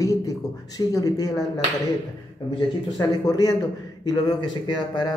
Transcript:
Político, sí, yo le pedí la tarjeta. El muchachito sale corriendo y lo veo que se queda parado.